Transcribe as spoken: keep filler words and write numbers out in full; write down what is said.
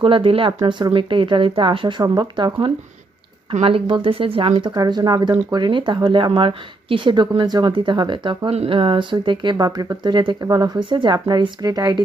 দিলে আপনার শ্রমিকটা ইটালিতে আসা সম্ভব। তখন মালিক বলতেছে যে আমি তো কারোর জন্য আবেদন করিনি, তাহলে আমার কিসের ডকুমেন্টস জমা দিতে হবে? তখন সুই থেকে বা প্রিপত্তরিয়া থেকে বলা হয়েছে যে আপনার স্পিরিট আইডি।